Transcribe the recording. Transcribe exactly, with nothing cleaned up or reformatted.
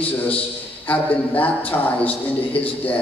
Jesus have been baptized into his death?